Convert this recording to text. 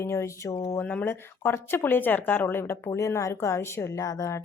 പിഴിഞ്ഞൊഴിച്ചു. നമ്മൾ കുറച്ച് പുളിയെ ചേർക്കാറുള്ളൂ. ഇവിടെ പുളിയൊന്നും ആർക്കും ആവശ്യമില്ല. അത്.